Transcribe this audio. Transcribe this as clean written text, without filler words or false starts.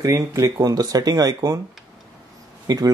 Screen, click on the setting icon. It will